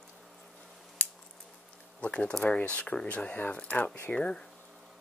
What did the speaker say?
Looking at the various screws I have out here.